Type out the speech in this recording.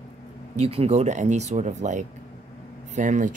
You can go to any sort of, like, family.